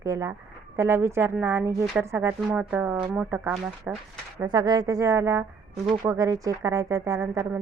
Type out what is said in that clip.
केला, त्याला विचारणं आणि हे तर सगळ्यात मोठं काम असतं. मग सगळ्या त्याच्याला बुक वगैरे चेक करायचं. त्यानंतर मग.